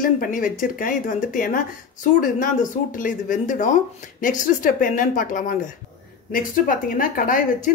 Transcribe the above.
பண்ணி வச்சுருக்கேன். இது வந்துட்டு ஏன்னா சூடு இருந்தால் அந்த சூட்டில் இது வெந்துடும். நெக்ஸ்ட் ஸ்டெப் என்னன்னு பார்க்கலாம் வாங்க. நெக்ஸ்ட்டு பார்த்தீங்கன்னா கடாய் வச்சு.